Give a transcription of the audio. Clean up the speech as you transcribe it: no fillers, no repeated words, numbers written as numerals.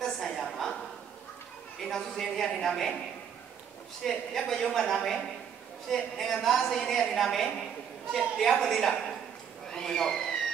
သက်ဆိုင်ရာမှာ အိမ်ထောင်စုစာရင်းထဲကနေနာမယ်ဖြစ် ရပ်ကွက်ရုံးကနာမယ်ဖြစ် နိုင်ငံသားစာရင်းထဲကနေနာမယ်ဖြစ် တရားဝင်သေးလား။ မဝင်တော့။